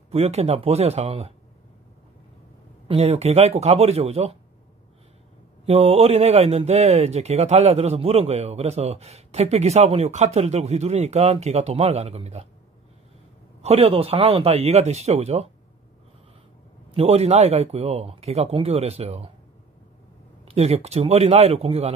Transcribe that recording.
부역했나 보세요, 상황을. 예, 요 개가 있고 가버리죠, 그죠? 요 어린애가 있는데 이제 개가 달려들어서 물은 거예요. 그래서 택배 기사분이 카트를 들고 휘두르니까 개가 도망을 가는 겁니다. 흐려도 상황은 다 이해가 되시죠, 그죠? 요 어린 아이가 있고요. 개가 공격을 했어요. 이렇게 지금 어린 아이를 공격하는.